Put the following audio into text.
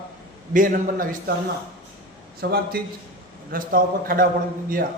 2 નંબરના વિસ્તારમાં સવારથી જ રસ્તાઓ પર ખાડા પડી ગયા.